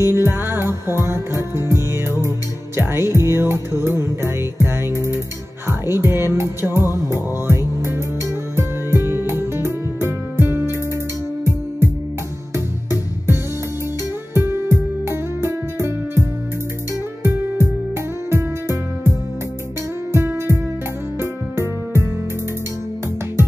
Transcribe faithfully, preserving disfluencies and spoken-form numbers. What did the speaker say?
Lá hoa thật nhiều, trái yêu thương đầy cành, hãy đem cho mọi người.